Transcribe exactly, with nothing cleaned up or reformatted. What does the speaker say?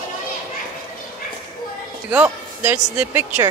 Here you go. There's the picture.